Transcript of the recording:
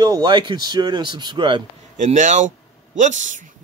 Like and share it and subscribe. And now, let's